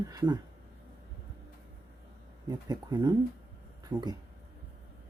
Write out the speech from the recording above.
하나, 옆에 코에는 두 개.